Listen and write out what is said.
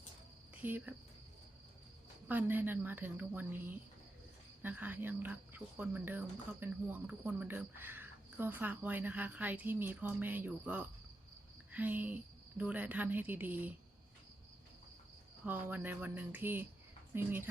ที่แบบ ปั้นให้นันมาถึงทุกวันนี้ นะคะ ยังรักทุกคนเหมือนเดิมก็เป็นห่วงทุกคนเหมือนเดิม ก็ฝากไว้นะคะ ใครที่มีพ่อแม่อยู่ก็ ให้ดูแลท่านให้ดีๆ พอวันใดวันหนึ่งที่ไม่มี